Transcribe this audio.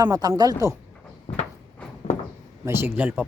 Matanggal to. May signal pa.